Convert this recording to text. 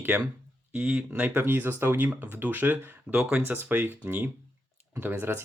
I najpewniej został nim w duszy do końca swoich dni. Natomiast z racji